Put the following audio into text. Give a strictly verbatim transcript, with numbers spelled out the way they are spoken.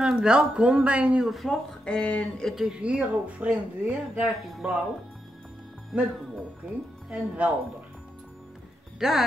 Welkom bij een nieuwe vlog en het is hier ook vreemd weer, daar is het blauw met bewolking en helder. Daar.